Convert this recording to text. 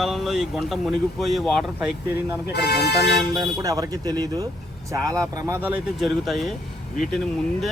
కాలంలో ఈ గుంట మునిగిపోయి వాటర్ పైకి తేలిందనుకో ఇక్కడ గుంట ఉందని కూడా ఎవరికీ తెలియదు. చాలా ప్రమాదాలు అయితే జరుగుతాయి. వీటిని ముందే.